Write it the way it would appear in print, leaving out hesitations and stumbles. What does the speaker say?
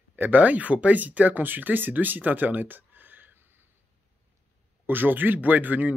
Eh ben, il ne faut pas hésiter à consulter ces deux sites internet. Aujourd'hui, le bois est devenu une